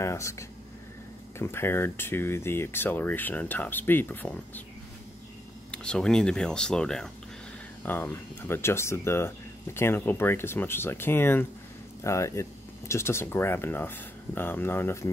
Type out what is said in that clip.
Task compared to the acceleration and top speed performance. So we need to be able to slow down. I've adjusted the mechanical brake as much as I can. It just doesn't grab enough. Not enough.